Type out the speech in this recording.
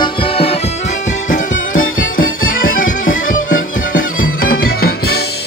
(no speech)